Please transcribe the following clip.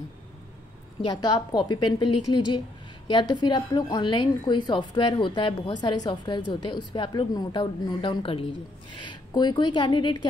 या तो आप कॉपी पेन पे लिख लीजिए, या तो फिर आप लोग ऑनलाइन कोई सॉफ्टवेयर होता है, बहुत सारे सॉफ्टवेयर होते हैं, उस पर आप लोग नोट डाउन कर लीजिए। कोई कोई कैंडिडेट क्या